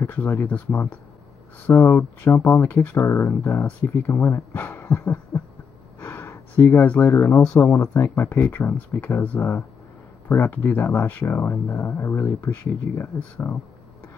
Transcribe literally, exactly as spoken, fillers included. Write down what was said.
Pictures I do this month. So jump on the Kickstarter and uh, see if you can win it. See you guys later. And also I want to thank my patrons because uh, I forgot to do that last show, and uh, I really appreciate you guys. So.